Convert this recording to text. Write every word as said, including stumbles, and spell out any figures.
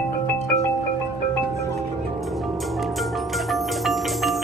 (no speech)